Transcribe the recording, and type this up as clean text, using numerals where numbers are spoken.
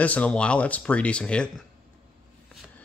This in a while. That's a pretty decent hit.